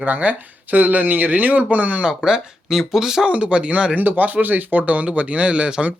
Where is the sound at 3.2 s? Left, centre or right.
Right.